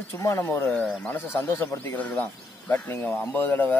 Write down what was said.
சும்மா நம்ம ஒரு மனசை சந்தோஷப்படுத்திக்கிறதுக்கு தான். பட் நீங்கள் 50 தடவை.